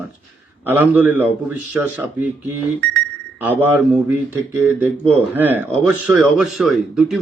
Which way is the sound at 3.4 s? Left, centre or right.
Centre.